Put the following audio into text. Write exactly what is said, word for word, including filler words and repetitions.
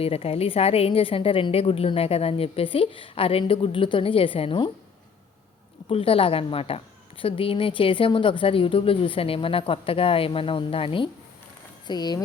బీరకాయలు. ఈసారి ఏం చేశానంటే రెండే గుడ్లు ఉన్నాయి కదా అని చెప్పేసి ఆ రెండు గుడ్లతోనే చేశాను, పుల్టలాగా అనమాట. సో దీన్ని చేసే ముందు ఒకసారి యూట్యూబ్లో చూశాను ఏమన్నా కొత్తగా ఏమన్నా ఉందా అని. సో ఏమి.